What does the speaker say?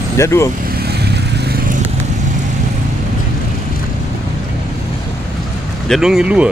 Jaduong'. Jaduong' iluor.